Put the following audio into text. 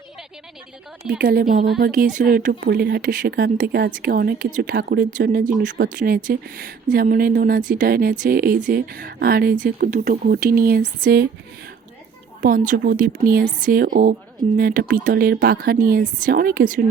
বিকালে মা বাবা গিয়েছিল একটু পোলের হাটে, সেখান থেকে আজকে অনেক কিছু ঠাকুরের জন্য জিনিসপত্র এনেছে। যেমন এই দোনাচিটা এনেছে, এই যে, আর এই যে দুটো ঘটি নিয়ে এসছে, পঞ্চপ্রদীপ নিয়ে এসছে, ও একটা পিতলের পাখা নিয়ে এসছে, অনেক কিছু।